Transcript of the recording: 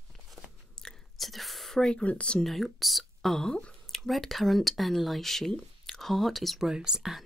So the fragrance notes are red currant and lychee. Heart is rose and